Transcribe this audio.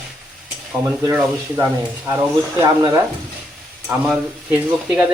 Comment করে অবশ্যই জানেন। আর অবশ্যই আপনারা আমার ফেসবুক থেকে।